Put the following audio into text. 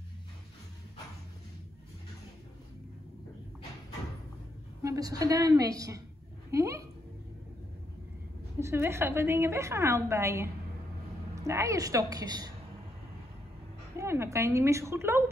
Wat hebben ze gedaan met je? Hé? Hebben ze dingen weggehaald bij je? De eierstokjes. Ja, dan kan je niet meer zo goed lopen.